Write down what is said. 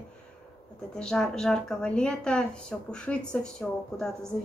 вот этой жаркого лета, все пушится, все куда-то.